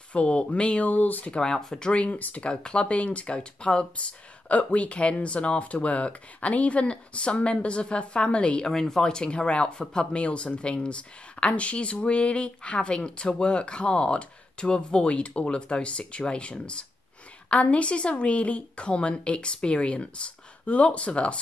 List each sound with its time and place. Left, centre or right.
0.1 s speech: left
1.3 s speech: centre
1.9 s speech: left
2.1 s speech: left
2.4 s speech: left
8.7 s speech: centre; by 21.4 s left